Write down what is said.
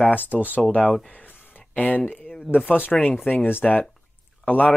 Bastl sold out. And the frustrating thing is that a lot